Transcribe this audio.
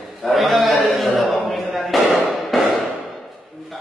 Para makita yung dalawa. Pakita natin.